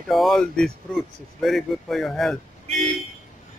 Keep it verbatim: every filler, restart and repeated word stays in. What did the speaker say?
All these fruits, it's very good for your health.